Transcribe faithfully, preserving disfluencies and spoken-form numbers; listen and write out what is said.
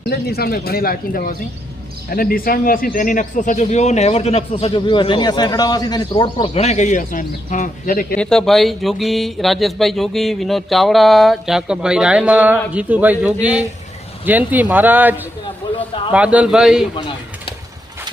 એને નિશાળ में ભણેલા અચીંદા વાસી. એને નિશાળ વાસી તેની નકશો સજો વ્યો ને એવર જો નકશો સજો વ્યો તેની અસાં હેઠળ વાસી તેની તોડફોડ ઘણે ગઈ અસાં. હા, જ્યારે ખેતરભાઈ જોગી, રાજેશભાઈ જોગી, વિનોદ ચાવડા, જાકબભાઈ રાયમા, જીતુભાઈ જોગી, જયંતિ મહારાજ, બાદલભાઈ.